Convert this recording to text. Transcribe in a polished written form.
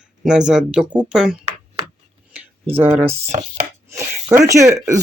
Назад докупи. Зараз. Коротше,